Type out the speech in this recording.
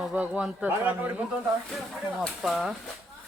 ಭಗವಂತ ಸ್ವಾಮಿ, ನಮ್ಮಪ್ಪ.